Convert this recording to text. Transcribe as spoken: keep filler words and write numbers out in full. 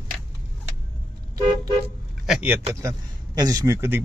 Hihetetlen. Ez is működik.